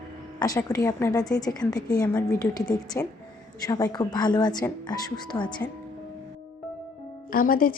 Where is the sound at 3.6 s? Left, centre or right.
Centre.